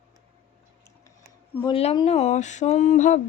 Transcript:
বললাম না, অসম্ভব।